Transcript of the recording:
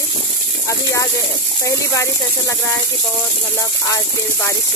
अभी आज पहली बारिश ऐसा लग रहा है कि बहुत मतलब आज तेज बारिश।